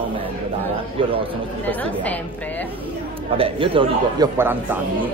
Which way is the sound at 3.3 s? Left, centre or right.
Centre.